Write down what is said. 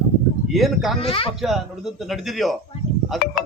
ಏನು ಕಾಂಗ್ರೆಸ್ ಪಕ್ಷ ನುಡಿದಂತೆ ನಡೆದಿದೆಯೋ ಅದ್ರ.